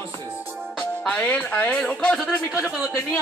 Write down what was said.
A él, a él. O cómo se mi casa cuando tenía.